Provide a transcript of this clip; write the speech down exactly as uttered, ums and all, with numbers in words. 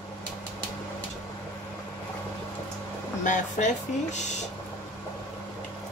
My fresh fish.